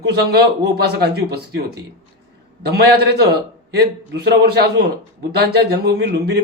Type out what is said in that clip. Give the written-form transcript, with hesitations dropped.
संघ व उपासकांची उपस्थिती होती. धम्मयात्रेचं हे दुसरं वर्ष असून बुद्धांच्या जन्मभूमी लुंबिनी.